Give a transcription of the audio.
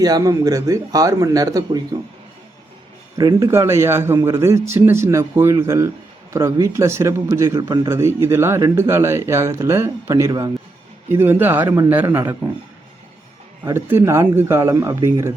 யாமம்ங்கிறது 6 மணி நேரத்தை குறிக்கும். 2 கால யாகம்ங்கிறது சின்ன சின்ன கோயில்கள், அப்புறம் வீட்டில் சிறப்பு பூஜைகள் பண்ணுறது, இதெல்லாம் 2 கால யாகத்தில் பண்ணிடுவாங்க. இது வந்து 6 மணி நேரம் நடக்கும். அடுத்து 4 காலம் அப்படிங்கிறது.